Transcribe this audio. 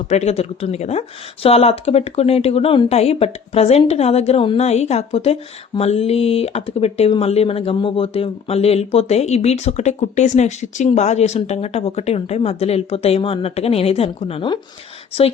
సపరేట్గా దొరుకుతుంది కదా. సో అలా అతకబెట్టుకునేటివి కూడా ఉంటాయి. బట్ ప్రజెంట్ నా దగ్గర ఉన్నాయి. కాకపోతే మళ్ళీ అతకబెట్టేవి మళ్ళీ మన గమ్ము పోతే మళ్ళీ వెళ్ళిపోతే, ఈ బీడ్స్ ఒకటే కుట్టేసిన స్టిచ్చింగ్ బాగా చేసి ఉంటాం కాబట్టి అవి ఒకటే ఉంటాయి, మధ్యలో వెళ్ళిపోతాయేమో అన్నట్టుగా నేనైతే అనుకున్నాను. సో.